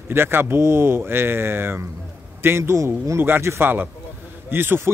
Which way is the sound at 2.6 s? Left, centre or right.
Right.